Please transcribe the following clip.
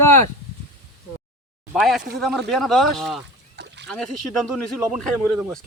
ভাই, আজকে যদি আমার বিয়ে না দশ, আমি আজকে সিদ্ধান্ত নিয়েছি লবণ খাইয়ে মরে দেবো আজকে।